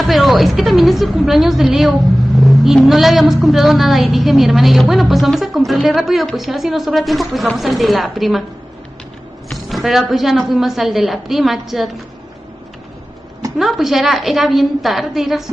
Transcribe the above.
Pero es que también es el cumpleaños de Leo y no le habíamos comprado nada y dije mi hermana y yo, bueno, pues vamos a comprarle rápido, pues ya si nos sobra tiempo, pues vamos al de la prima. Pero pues ya no fuimos al de la prima, chat. No, pues ya era bien tarde, era.